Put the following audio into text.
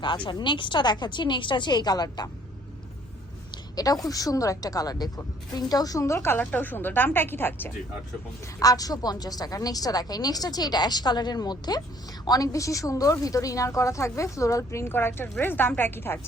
আচ্ছা, নেক্সটটা দেখাচ্ছি। নেক্সট আছে এই কালারটা, এটাও খুব সুন্দর একটা কালার, দেখুন প্রিন্টটাও সুন্দর, কালারটাও সুন্দর। দামটা একই থাকছে? জি, 850। 850 টাকা। নেক্সটটা দেখাই। নেক্সট আছে এটা অ্যাশ কালারের মধ্যে, অনেক বেশি সুন্দর, ভিতরে ইনার করা থাকবে, ফ্লোরাল প্রিন্ট করা একটা ড্রেস, দামটা একই থাকছে।